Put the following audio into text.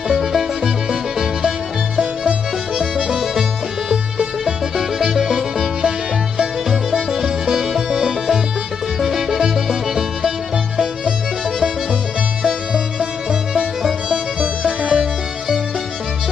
(no speech)